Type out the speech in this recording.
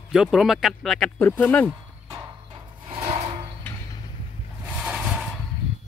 យកព្រមមកកាត់ព្រឹបហ្នឹង។